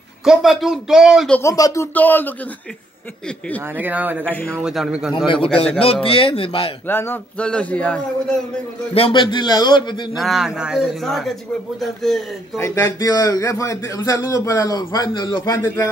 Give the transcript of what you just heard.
Cómprate un toldo, cómprate un toldo. No, es que no, casi no me gusta dormir con toldo porque hace calor. No tiene, ma. Claro, no, toldo sí ya. Ve un ventilador. Pues, no, no, eso sí no. Saca, chico de puta, este Ahí está el tío. Un saludo para los fans de.